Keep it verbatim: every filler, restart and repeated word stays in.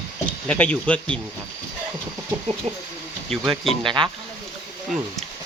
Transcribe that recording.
แล้วก็อยู่เพื่อกินครับ อยู่เพื่อกินนะคะ อืม